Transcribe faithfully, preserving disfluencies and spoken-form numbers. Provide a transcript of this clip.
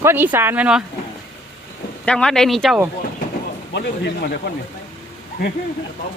คนอีสานแม่นวะ จังหวัดใดนี่เจ้า บ่ลืมถิ่นหมดเลยคนนี่